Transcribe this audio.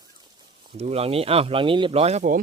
ดูหลังนี้อ้าวหลังนี้เรียบร้อยครับผม